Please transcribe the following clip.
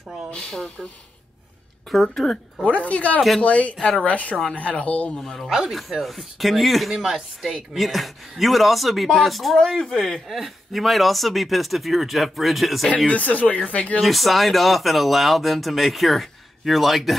Ron Kirker. Kirker? What if you got a plate at a restaurant and had a hole in the middle? I would be pissed. Can you give me my steak, man? You would also be pissed. My gravy. You might also be pissed if you were Jeff Bridges and this is what your figure looks like. You signed off and allowed them to make your like.